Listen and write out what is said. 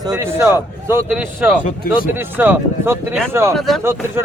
3400, 3400, 3400, 3600, 3600।